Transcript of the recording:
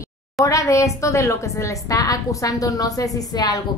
Ahora de esto de lo que se le está acusando, no sé si sea algo